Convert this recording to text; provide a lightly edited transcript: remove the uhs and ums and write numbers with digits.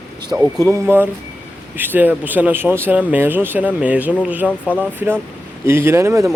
İşte okulum var. İşte bu sene son senem, mezun senem, mezun olacağım falan filan. İlgilenemedim.